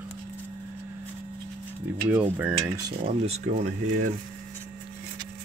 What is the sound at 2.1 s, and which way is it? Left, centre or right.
Speech, centre.